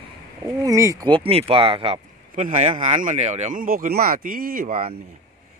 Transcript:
โอ้ย มีกบมีปลาครับ เพิ่นให้อาหารมาแล้ว เดี๋ยวมันบ่ขึ้นมาติบาดนี้